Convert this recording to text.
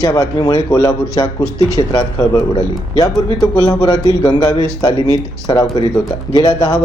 बातमीमुळे कोल्हापूरच्या कुस्ती क्षेत्रात खळबळ उडाली. यापूर्वी तो कोल्हापुरातील गंगावेस तालिमीत सराव करीत होता. गेल्या 10